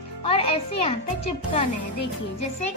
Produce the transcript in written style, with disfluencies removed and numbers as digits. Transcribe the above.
और ऐसे यहाँ पे चिपकाना है। देखिए जैसे।